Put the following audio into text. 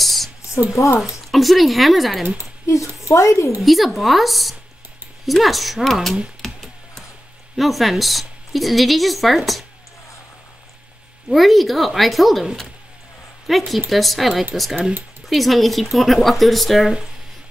It's a boss. I'm shooting hammers at him. He's fighting. He's a boss? He's not strong. No offense. Did he just fart? Where did he go? I killed him. Can I keep this? I like this gun. Please let me keep it when I walk through the store.